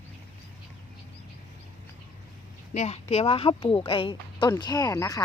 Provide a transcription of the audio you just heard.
เนี่ย ที่ว่าเฮาปลูกไอ้ต้นแคนะคะ